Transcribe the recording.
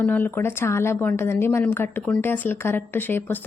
వాళ్ళు కూడా చాలా బాగుంటుందండి. మనం కట్టుకుంటే అసలు కరెక్ట్ షేప్ వస్తుంది.